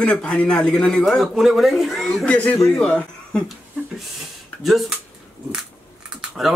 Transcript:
कुनै पानी नहालिकन नि गयो, कुनै कुनै त्यसै पनि भयो। जस।